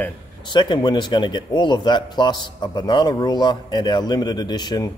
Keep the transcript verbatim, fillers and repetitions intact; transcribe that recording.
Second winner's gonna get all of that plus a banana ruler and our limited edition.